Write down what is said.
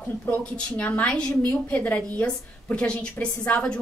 Comprou que tinha mais de 1000 pedrarias, porque a gente precisava de um